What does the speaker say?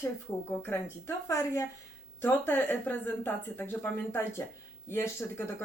Się w kółko kręci. To ferie, to te prezentacje, także pamiętajcie, jeszcze tylko do